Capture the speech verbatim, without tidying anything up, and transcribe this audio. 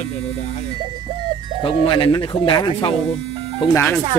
Không, loại này nó lại không đá đằng sau, không đá đằng.